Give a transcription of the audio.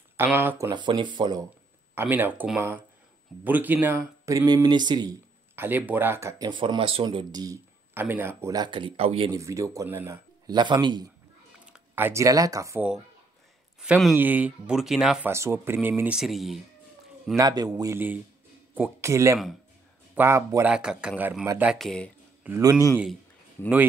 An ka kunnafoni fɔlɔ, an bɛna kuma Burkina Premier ministre, ale bɔra ka information dɔ di, an bɛna o lakali aw ye nin vidéo kɔnɔna na. La famille, a jirala k'a fɔ fɛn min ye Burkina Faso Premier ministre ye, n'a bɛ wele ko Kelem, k'a bɔra ka kangarimada kɛ l'ONU ye, n'o ye.